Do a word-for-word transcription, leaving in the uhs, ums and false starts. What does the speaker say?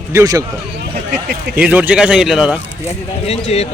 देऊ शकतो. ही जोडचे काय सांगितले दादा? यांचे एक.